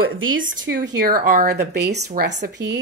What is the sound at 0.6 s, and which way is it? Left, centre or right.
Speech, right.